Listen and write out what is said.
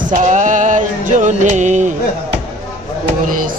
জনে করে।